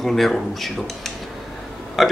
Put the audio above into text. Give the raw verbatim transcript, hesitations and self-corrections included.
Un nero lucido.